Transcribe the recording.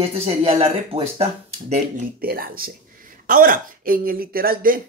Esta sería la respuesta del literal C. Ahora, en el literal D.